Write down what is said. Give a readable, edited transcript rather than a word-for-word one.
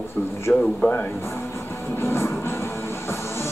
This is Joe Bang.